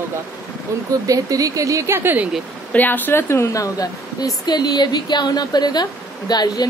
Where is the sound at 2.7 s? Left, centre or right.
Left.